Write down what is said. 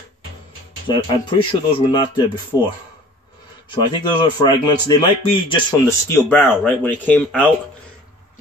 So I'm pretty sure those were not there before. So I think those are fragments. They might be just from the steel barrel, right? When it came out,